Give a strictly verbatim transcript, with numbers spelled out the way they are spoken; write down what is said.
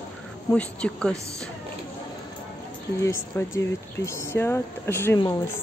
Мустикас есть по девять пятьдесят. Жимолость.